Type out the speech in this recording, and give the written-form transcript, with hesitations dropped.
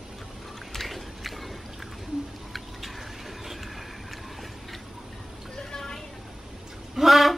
Huh?